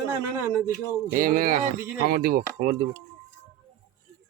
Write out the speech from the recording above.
না না না, দেখো। এ খামড় দিব, খামড় দিব।